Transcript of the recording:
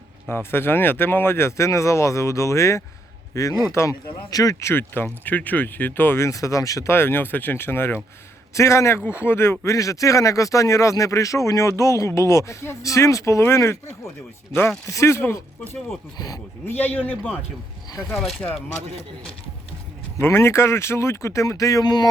А, все, ні, ти молодець, ти не залазив у долги. І, ну там Не залазив? Чуть-чуть там, чуть-чуть. І то він все там считає, в нього все чин-чинарем. Циган як уходив, вірніше, циган як останній раз не прийшов, у нього долгу було Так я знаю. 7,5. Він приходив ось. Да? 7,5. Ось в отпуск приходив. Ну я його не бачив. Казала ця мати, що приходив. Бо мені кажуть, Шелудьку, ти йому.